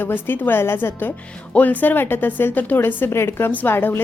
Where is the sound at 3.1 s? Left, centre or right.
Left.